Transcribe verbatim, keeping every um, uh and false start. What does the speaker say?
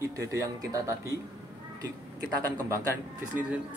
Ide-ide yang kita tadi di, kita akan kembangkan bisnis.